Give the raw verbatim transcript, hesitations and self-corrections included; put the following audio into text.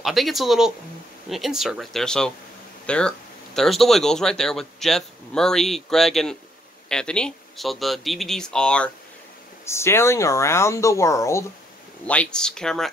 I think it's a little insert right there. So there, there's the Wiggles right there with Jeff, Murray, Greg, and Anthony. So the D V Ds are Sailing Around the World, Lights, Camera,